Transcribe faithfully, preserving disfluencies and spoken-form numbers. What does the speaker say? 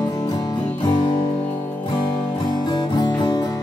(no speech)